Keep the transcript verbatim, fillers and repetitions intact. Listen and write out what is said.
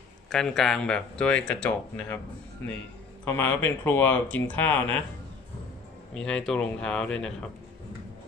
กั้นกลางแบบด้วยกระจกนะครับ นี่เข้ามาก็เป็นครัวกินข้าวนะ มีให้ตู้รองเท้าด้วยนะครับ